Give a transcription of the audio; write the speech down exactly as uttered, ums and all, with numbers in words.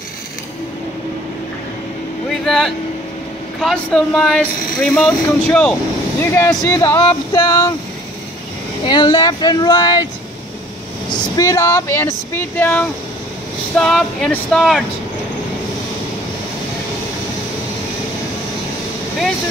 With a customized remote control, you can see the up, down, and left and right, speed up and speed down, stop and start. This